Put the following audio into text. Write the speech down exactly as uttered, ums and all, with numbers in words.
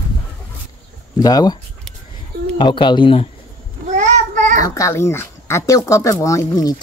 D'água? Alcalina. Alcalina. Até o copo é bom e bonito.